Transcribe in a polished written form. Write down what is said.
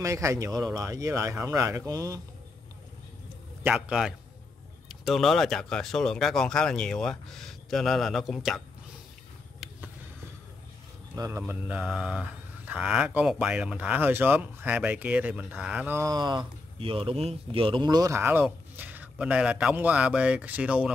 Mấy khay nhựa đồ lại, với lại hổm rày nó cũng chật rồi, tương đối là chật rồi, số lượng cá con khá là nhiều á, cho nên là nó cũng chật. Nên là mình thả có một bầy là mình thả hơi sớm, hai bầy kia thì mình thả nó vừa đúng lứa thả luôn. Bên đây là trống của AB Situ nè.